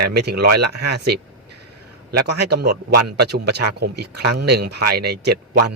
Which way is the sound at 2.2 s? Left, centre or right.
Right.